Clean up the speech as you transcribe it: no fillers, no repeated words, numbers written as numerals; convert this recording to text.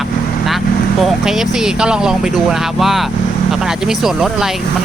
นะโปรของ KFC ก็ลองไปดูนะครับว่ามันอาจจะมีส่วนลดอะไรมัน